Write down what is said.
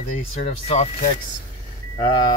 The sort of Softex.